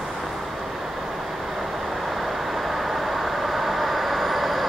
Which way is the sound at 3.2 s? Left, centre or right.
Centre.